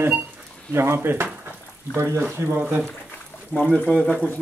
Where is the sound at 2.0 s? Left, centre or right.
Right.